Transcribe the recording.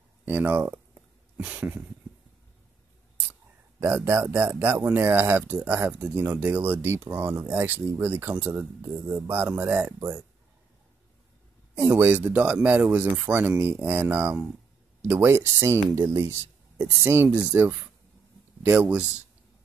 You know, that one there, I have to, you know, dig a little deeper on to actually really come to the bottom of that. But anyways, the dark matter was in front of me, and the way it seemed, at least, it seemed as if there was